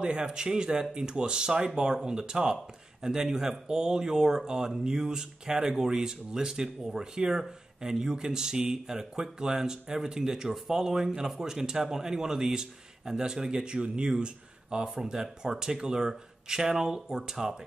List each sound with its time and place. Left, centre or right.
0.0 s speech: right